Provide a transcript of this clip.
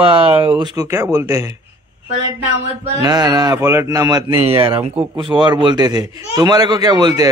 उसको क्या बोलते हैं? पलटना मत, पलटना। ना ना, पलटना मत नहीं यार, हमको कुछ और बोलते थे। तुम्हारे को क्या बोलते हैं?